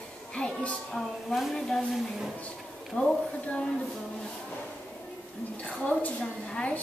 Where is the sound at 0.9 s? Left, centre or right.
Centre.